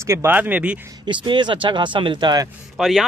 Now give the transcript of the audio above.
इसके बाद में भी स्पेस अच्छा खासा मिलता है। और यहाँ।